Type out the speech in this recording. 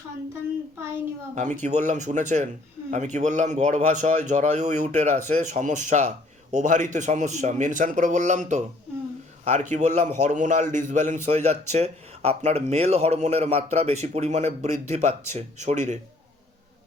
সন্তান পাইনি বাবা। আমি কি বললাম শুনেছেন? আমি কি বললাম? গর্ভাশয়, জরায়ু, ইউটেরাসে সমস্যা, ওভারিতে সমস্যা, মেনশন করে বললাম তো। আর কি বললাম? হরমোনাল ডিসব্যালেন্স হয়ে যাচ্ছে, আপনার মেল হরমোনের মাত্রা বেশি পরিমাণে বৃদ্ধি পাচ্ছে শরীরে।